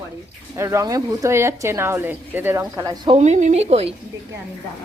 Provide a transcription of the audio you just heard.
রঙে ভূত হয়ে যাচ্ছে না হলে এদের রং খেলায়। সৌমি মিমি কই?